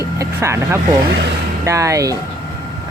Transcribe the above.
Attrage นะครับผมได้